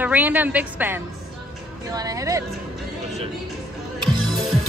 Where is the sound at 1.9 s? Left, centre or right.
Centre.